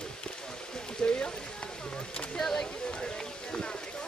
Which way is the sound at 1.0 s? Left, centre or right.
Left.